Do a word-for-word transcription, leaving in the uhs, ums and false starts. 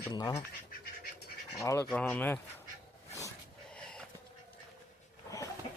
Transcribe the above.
இருந்தான், ஆளை காணாம.